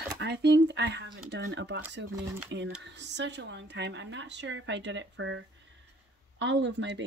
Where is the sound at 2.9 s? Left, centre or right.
Right.